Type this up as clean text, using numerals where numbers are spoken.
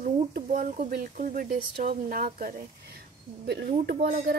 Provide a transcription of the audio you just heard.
Root ball को बिल्कुल भी डिस्टर्ब ना करें। रूट बॉल अगर